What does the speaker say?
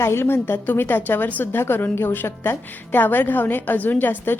Tile म्हणतात, तुम्ही त्याच्यावर सुद्धा करून घेऊ शकतात. त्यावर घावणे अजून जास्त.